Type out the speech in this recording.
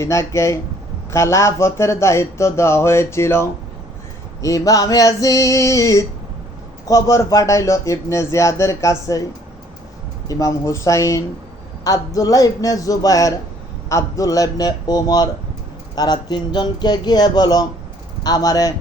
যিনাকে খেলাফতের দায়িত্ব দেওয়া হয়েছিল। ইমাম ইয়াজিদ খবর পাঠাইল ইবনে জিয়াদের কাছে। ইমাম হুসাইন, আব্দুল্লাহ ইবনে জুবায়ের, আব্দুল্লাহ ইবনে ওমর, তারা তিনজনকে গিয়ে বলো, আমারে।